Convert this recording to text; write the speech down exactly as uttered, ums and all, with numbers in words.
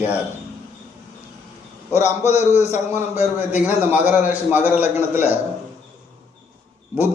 ஒரு ஐம்பது அறுபது சதமானம் பேர் பார்த்தீங்கன்னா இந்த மகர ராசி மகர லக்னத்தில்.